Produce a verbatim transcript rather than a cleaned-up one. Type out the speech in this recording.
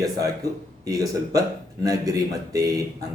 ಸಾಕು, ಈಗ ಸ್ವಲ್ಪ ನಗ್ರಿ ಮತ್ತೆ ಅಂತ.